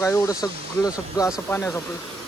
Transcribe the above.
काय एवढं सगळं सगळं असं पाण्याचं.